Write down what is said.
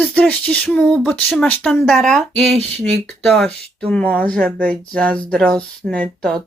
Zazdrościsz mu, bo trzymasz sztandara? Jeśli ktoś tu może być zazdrosny, to